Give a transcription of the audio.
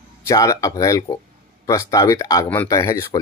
4 अप्रैल को प्रस्तावित आगमन तय है, जिसको।